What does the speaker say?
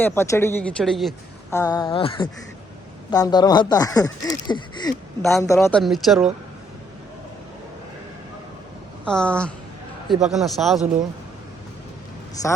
పచ్చడికి గిచ్చడికి. దాని తర్వాత మిక్చరు, ఈ పక్కన సాసులు.